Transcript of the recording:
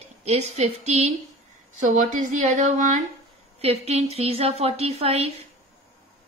Is 15. So what is the other one? 15 threes are 45.